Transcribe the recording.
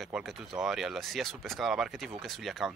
Qualche tutorial sia su Pesca dalla Barca TV che sugli account.